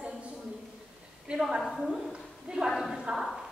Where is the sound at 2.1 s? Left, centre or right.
Centre.